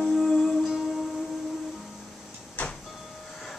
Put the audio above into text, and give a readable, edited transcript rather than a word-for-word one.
(no speech)